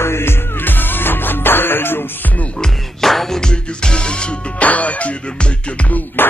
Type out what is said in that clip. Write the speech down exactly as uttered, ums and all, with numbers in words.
A, D Ps and Hey yo, Snoop, why when niggas get into the bracket and make it loot?